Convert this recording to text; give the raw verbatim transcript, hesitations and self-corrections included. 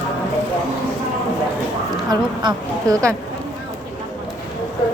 เอาลูกเอาถือกัน